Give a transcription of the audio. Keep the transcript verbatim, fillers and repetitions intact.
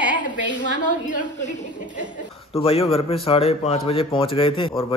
बेईमान और। तो भाइयों घर पे साढ़े पाँच बजे पहुंच गए थे और।